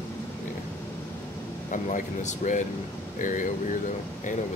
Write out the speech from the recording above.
Yeah. I'm liking this red area over here though, and over